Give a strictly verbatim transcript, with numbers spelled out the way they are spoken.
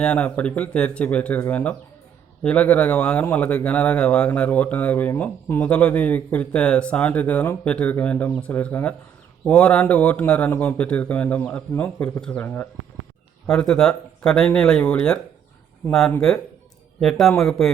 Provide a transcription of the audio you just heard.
இணையான படிப்பில் தேர்ச்சி பெற்றிருக்க வேண்டும். இலகு ரக வாகனம் அல்லது கனரக வாகன ஓட்டுநர் உரிமமும் முதலுதவி குறித்த சான்றிதழும் பெற்றிருக்க வேண்டும்னு சொல்லியிருக்காங்க. ஓராண்டு ஓட்டுநர் அனுபவம் பெற்றிருக்க வேண்டும் அப்படின்னும் குறிப்பிட்டிருக்காங்க. அடுத்ததாக கடைநிலை ஊழியர் நான்கு, எட்டாம் வகுப்பு.